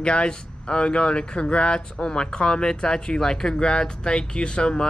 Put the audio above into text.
Guys, I'm gonna congrats on my comments. Actually, like, congrats, thank you so much.